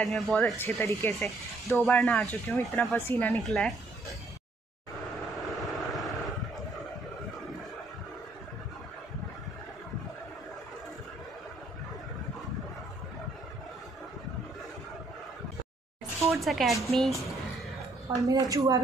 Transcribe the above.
आज मैं बहुत अच्छे तरीके से 2 बार नहा चुकी हूँ, इतना पसीना निकला है। स्पोर्ट्स एकेडमी और मेरा चूहा।